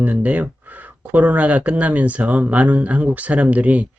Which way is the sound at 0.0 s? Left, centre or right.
Right.